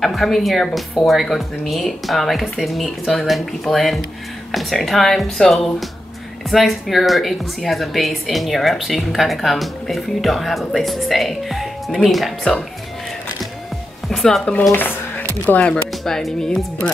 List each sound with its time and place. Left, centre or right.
0.0 s a woman's voice: centre
14.0 s a woman's voice: centre
14.7 s a sound: left
16.0 s a woman's voice: centre